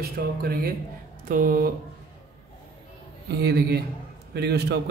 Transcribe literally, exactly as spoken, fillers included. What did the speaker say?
Stop करेंगे तो ये देखिए वीडियो स्टॉप।